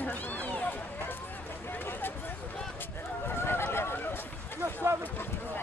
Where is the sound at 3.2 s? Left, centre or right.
Left.